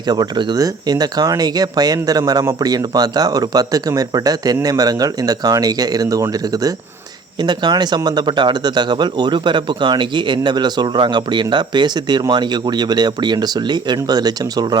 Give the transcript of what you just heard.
வைக்கப்பட்டிருக்குது. இந்த காணிகை பயன் தர மரம் அப்படி என்று பார்த்தா ஒரு 10க்கும் மேற்பட்ட தென்னை மரங்கள் இந்த காணிகை இருந்து கொண்டிருக்குது. இந்த காணி சம்பந்தப்பட்ட அடுத்த தகவல், ஒரு பரப்பு காணிக்கு என்ன விலை சொல்கிறாங்க அப்படின்னா பேசி தீர்மானிக்கக்கூடிய விலை அப்படி என்று சொல்லி 80 லட்சம் சொல்கிறாங்க.